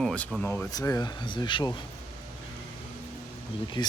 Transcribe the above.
Ось, панове, це я зайшов в якийсь.